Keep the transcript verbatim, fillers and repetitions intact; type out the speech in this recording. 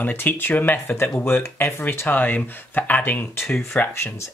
I'm going to teach you a method that will work every time for adding two fractions.